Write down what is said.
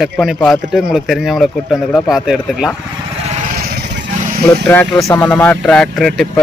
Check பண்ணி பார்த்துட்டு உங்களுக்கு தெரிஞ்சவங்களை கூப்பிட்டு வந்து கூட பார்த்து எடுத்துக்கலாம். உங்களுக்கு டிராக்டர் சம்மந்தமாக டிராக்டர், டிப்பர்.